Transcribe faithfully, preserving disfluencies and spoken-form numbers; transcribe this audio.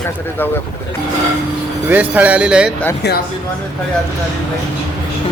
काहीतरी जाऊया कुठेतरी. व्हेज थाळी आलेल्या आहेत आणि आपली नॉनव्हेज थाळी अजून आलेली नाही.